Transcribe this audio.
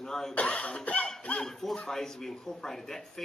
Scenario-based training. And then the fourth phase, we incorporated that.